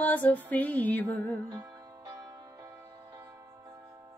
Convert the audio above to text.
Was a fever.